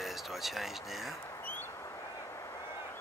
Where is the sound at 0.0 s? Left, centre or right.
Centre.